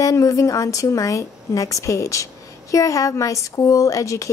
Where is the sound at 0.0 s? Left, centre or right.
Left.